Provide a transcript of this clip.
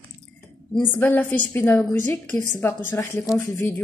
بالنسبة la fiche pédagogique، كيف سبق وشرحت لكم في الفيديو.